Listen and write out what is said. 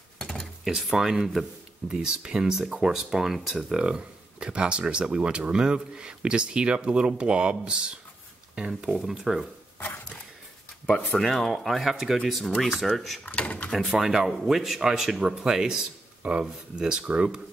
is find these pins that correspond to the capacitors that we want to remove. We just heat up the little blobs and pull them through. But for now, I have to go do some research and find out which I should replace of this group.